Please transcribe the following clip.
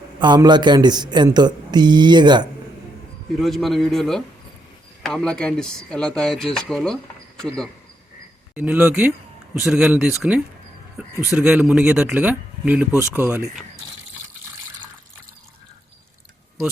Amla candies ఎంతో తీయగా. ఈరోజు మన వీడియోలో ఆమ్లా క్యాండీస్ ఎలా తయారు చేసుకోవాలో చూద్దాం. గిన్నెలోకి ఉసిరికాయలను తీసుకుని ఉసిరికాయలు మునిగేటట్లుగా నీళ్లు పోసుకోవాలి.